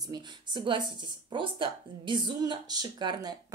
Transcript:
Согласитесь, просто безумно шикарная.